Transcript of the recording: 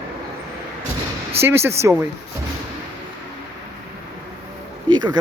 77-й. И как